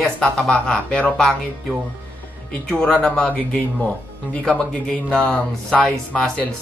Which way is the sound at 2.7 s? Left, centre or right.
Centre.